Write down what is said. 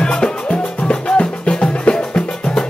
(no speech)